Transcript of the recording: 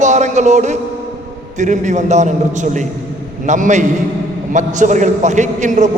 பரிவாரங்களோடு திரும்பி வந்தான் என்று சொல்லி, நம்மை மற்றவர்கள் பகைக்கின்ற.